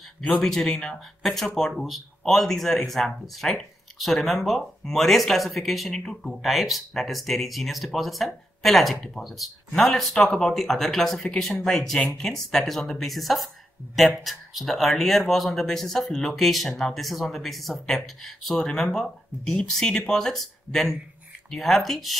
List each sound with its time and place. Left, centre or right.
0.3 s speech: centre